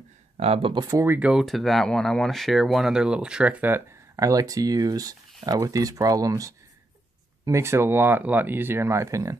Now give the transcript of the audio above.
But before we go to that one, I want to share one other little trick that I like to use with these problems. Makes it a lot, lot easier in my opinion.